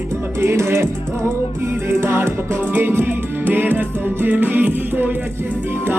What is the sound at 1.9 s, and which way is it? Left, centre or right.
Music, right.